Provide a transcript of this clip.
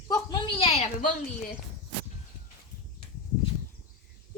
พวกนุ่มมีใหญ่น่ะไปเบิ่งดีเลย